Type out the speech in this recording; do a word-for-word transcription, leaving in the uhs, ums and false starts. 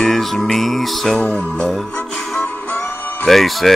Me so much. They say.